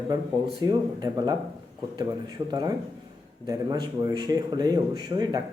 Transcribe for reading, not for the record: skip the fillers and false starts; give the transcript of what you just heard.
পলসিও develop করতে পারে। সুতরাং 1.5 মাস বয়সে হলেই অবশ্যই।